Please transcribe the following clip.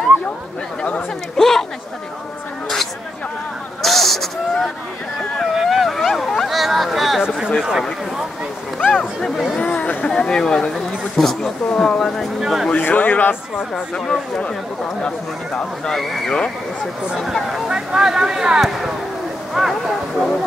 Jo, ne, se nepotáhneš tady. Ty vole, tak není počkat. No to ale není. Loni hrál se mnou, já ti nepotáhnu. Já jsem loni hrál, možná jo. Jo? Jako ne.